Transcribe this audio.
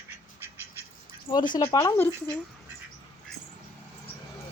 ஒரு சில பழம் இருக்குது.